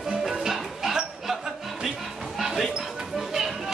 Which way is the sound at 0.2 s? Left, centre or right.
Centre.